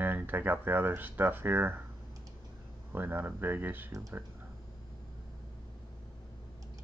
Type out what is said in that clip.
And you take out the other stuff here. Really not a big issue, but.